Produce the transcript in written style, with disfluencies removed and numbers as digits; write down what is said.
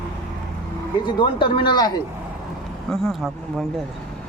हे जे दोन टर्मिनल आहे.